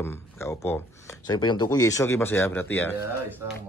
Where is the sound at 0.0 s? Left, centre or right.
Centre.